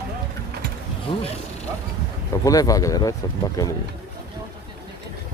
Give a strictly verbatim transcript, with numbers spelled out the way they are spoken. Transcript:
Hum. Eu vou levar, galera. Olha só que bacana aí.